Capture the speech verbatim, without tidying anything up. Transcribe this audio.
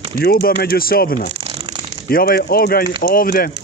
Ljubav međusobna. I ovaj oganj ovde.